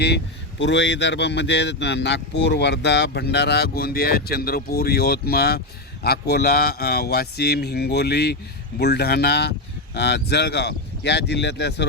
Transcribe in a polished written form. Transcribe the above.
पूर्व विदर्भामध्ये नागपूर, वर्धा, भंडारा, गोंदिया, चंद्रपूर, यवतमाळ, अकोला, वाशिम, हिंगोली, बुलढाणा, जळगाव या जिल्ह्यातल्या सर्व.